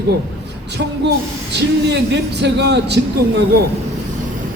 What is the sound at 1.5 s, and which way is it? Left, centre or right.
Speech, right.